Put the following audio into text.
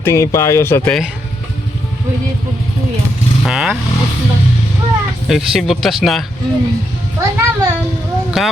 Ting ipaayos ate. Pwede po, kuya. Ha? Buslot. Eh, kasi butas na. Wala man.